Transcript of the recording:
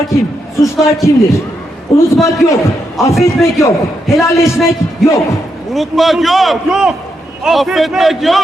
Kim? Suçlar kimdir? Unutmak yok, affetmek yok, helalleşmek yok. Unutmak yok. Yok. Affetmek yok.